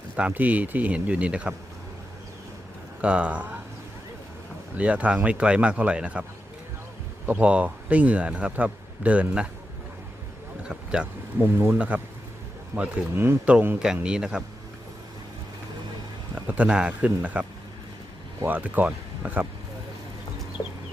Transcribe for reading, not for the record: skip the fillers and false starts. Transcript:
ตามที่เห็นอยู่นี้นะครับ ก็ ระยะทางไม่ไกลมากเท่าไหร่นะครับ ก็พอได้เหงื่อนะครับ ถ้าเดินนะครับ จากมุมนู้นนะครับ มาถึงตรงแก่งนี้นะครับ พัฒนาขึ้นนะครับ กว่าแต่ก่อนนะครับ